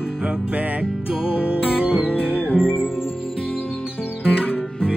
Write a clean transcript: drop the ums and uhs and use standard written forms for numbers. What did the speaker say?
Her back door.